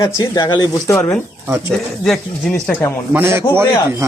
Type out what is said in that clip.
দেখালেই বুঝতে পারবেন যে জিনিসটা কেমন, মানে কোয়ালিটি।